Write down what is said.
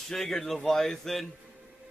Triggered Leviathan.